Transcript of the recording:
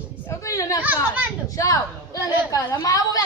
Eu na minha cara. Tchau. Na minha cara. Mas eu vou.